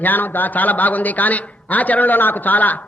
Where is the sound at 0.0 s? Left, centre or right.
Left.